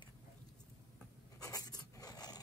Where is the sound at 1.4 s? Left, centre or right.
Centre.